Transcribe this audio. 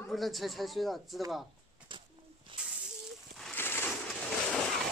不能踩踩水了，知道吧？